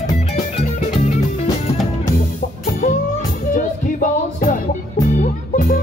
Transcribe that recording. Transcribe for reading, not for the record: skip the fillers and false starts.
Just keep on strutting.